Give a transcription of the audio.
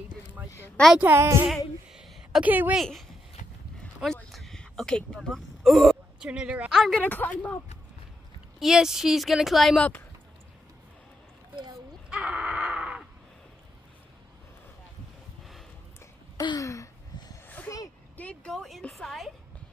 My turn. Okay, wait. Okay, Bubba. Turn it around. I'm gonna climb up. Yes, she's gonna climb up. Ah! Okay, Gabe, go inside.